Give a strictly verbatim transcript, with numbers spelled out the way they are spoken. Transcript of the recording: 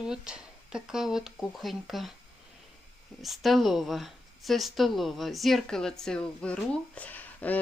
От така от кухонька. Столова. Це столова. Зеркало це уберу.